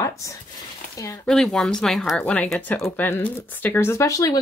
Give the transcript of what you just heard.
And it really warms my heart when I get to open stickers, especially when